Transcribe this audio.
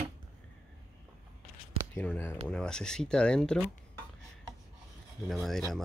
Tiene una basecita adentro de una madera.